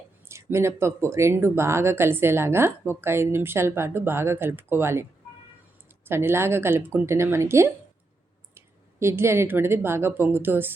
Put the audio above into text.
మినప్పప్పు రెండు బాగా కలిసేలాగా ఒక 5 నిమిషాల పాటు బాగా కలుపుకోవాలి. ఇలాగా కలుపుకుంటేనే మనకి ఇడ్లీ అనేటువంటిది బాగా పొంగుతూ వస్తుంది.